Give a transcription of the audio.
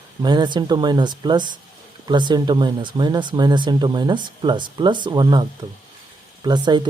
Minus into minus plus, plus into minus minus, minus into minus plus, plus one ಆಗ್ತದೆ. Plus ಆಯ್ತು.